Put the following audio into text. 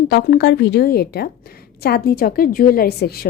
তখনকার ভিডিওই এটা, চাঁদনি চকের জুয়েলারি সেকশন।